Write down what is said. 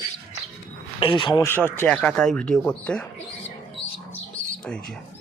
একটু সমস্যা হচ্ছে একা তাই ভিডিও করতে। এই যে।